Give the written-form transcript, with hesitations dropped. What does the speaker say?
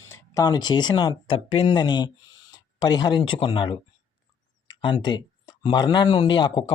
తాను చేసిన తప్పిందని పరిహరించుకున్నాడు. అంతే, మర్నాడు నుండి ఆ కుక్క.